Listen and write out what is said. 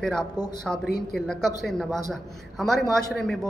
फिर आपको साबरीन के लक़ब से नवाजा। हमारे माशरे में बहुत।